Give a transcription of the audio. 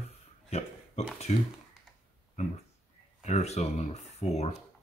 Yep, book 2, Aerocell number 4.